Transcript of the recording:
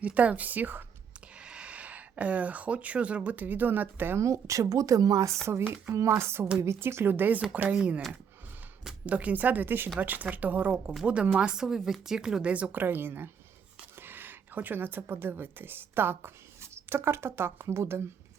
Вітаю всіх! Хочу зробити відео на тему, чи буде масовий відтік людей з України. До кінця 2024 року буде масовий відтік людей з України. Хочу на це подивитись. Так, ця карта так, буде.